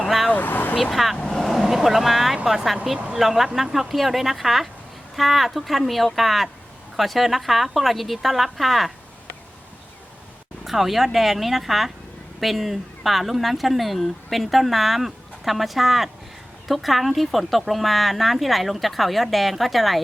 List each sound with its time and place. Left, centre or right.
0.0 s vehicle: centre
0.3 s vehicle: left
0.8 s speech: centre
1.1 s speech: centre
10.6 s speech: centre